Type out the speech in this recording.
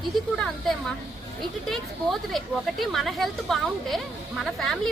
ఇది కూడా అంతే అమ్మా. It takes both way. ఒకటి మన హెల్త్ బాగుంటే మన ఫ్యామిలీ.